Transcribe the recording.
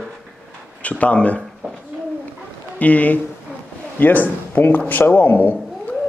Czytamy. I jest punkt przełomu.